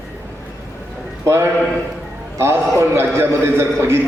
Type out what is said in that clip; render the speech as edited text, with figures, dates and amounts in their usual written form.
पण आज पण राज्यामध्ये जर बघितलं.